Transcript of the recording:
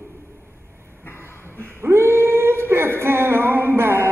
Breeze drifting on by.